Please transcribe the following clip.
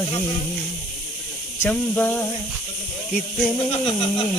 चंबा कितने।